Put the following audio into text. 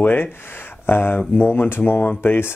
Way, moment-to-moment basis.